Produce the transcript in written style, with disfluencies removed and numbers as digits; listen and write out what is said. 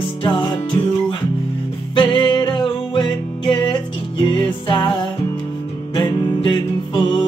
Start to fade away. Yes, yes, I bend in full.